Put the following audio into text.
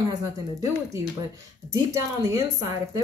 Has nothing to do with you, but deep down on the inside, if they